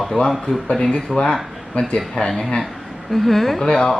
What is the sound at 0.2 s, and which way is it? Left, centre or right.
Speech, left.